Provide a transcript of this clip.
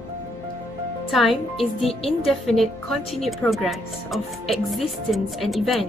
Time is the indefinite continued progress of existence and events.